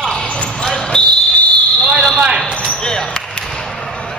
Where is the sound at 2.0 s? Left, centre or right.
Centre.